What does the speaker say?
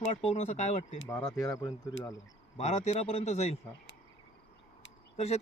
Plot पाहून असं काय वाटते? 12-13पर्यंत तरी झालं. 12-13 पर्यंत जाईल. हा. तर.